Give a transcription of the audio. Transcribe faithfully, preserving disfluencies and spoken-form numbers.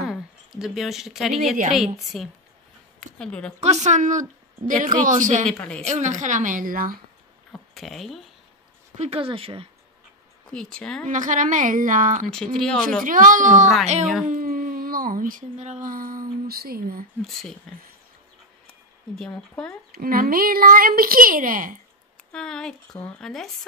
Dobbiamo cercare gli Rivediamo. Attrezzi. Allora, Qua stanno delle cose delle palestre. E una caramella. Ok. Qui cosa c'è? Qui c'è una caramella, un cetriolo, un cetriolo un ragno. E un... no, mi sembrava un seme. Un seme. Vediamo qua. Una mela e un bicchiere. Ah, ecco, adesso.